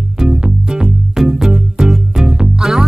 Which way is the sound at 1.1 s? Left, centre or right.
Centre.